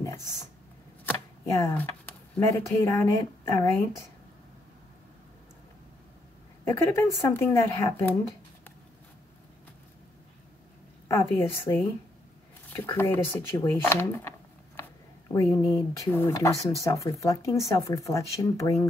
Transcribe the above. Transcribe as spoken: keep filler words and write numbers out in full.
Yeah, meditate on it, all right? There could have been something that happened, obviously, to create a situation where you need to do some self-reflecting. Self-reflection brings